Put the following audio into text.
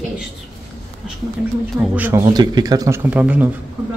É isto. Acho que não temos muitos mais. O chão vão ter que picar porque nós compramos novo.